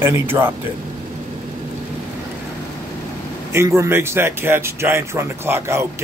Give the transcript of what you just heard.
And he dropped it. Ingram makes that catch. Giants run the clock out.